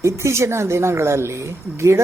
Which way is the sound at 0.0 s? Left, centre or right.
Right.